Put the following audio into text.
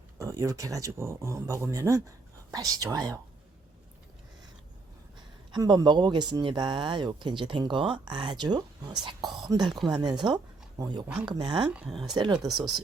이렇게 해가지고 먹으면은 맛이 좋아요. 한번 먹어보겠습니다. 이렇게 이제 된 거 아주 새콤달콤하면서 요거 황금향 샐러드 소스.